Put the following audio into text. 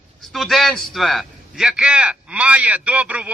Студентство, яке має добру.